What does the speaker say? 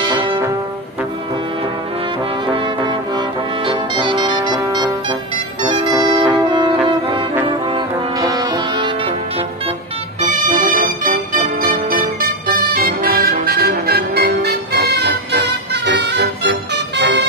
(no speech)